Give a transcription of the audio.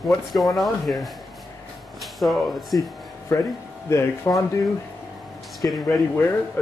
What's going on here? So let's see, Freddie, the Kvandu is getting ready where?